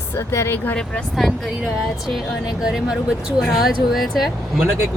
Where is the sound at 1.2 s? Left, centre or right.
Centre.